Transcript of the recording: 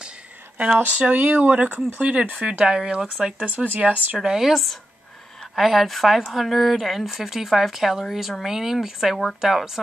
And I'll show you what a completed food diary looks like. This was yesterday's. I had 555 calories remaining because I worked out so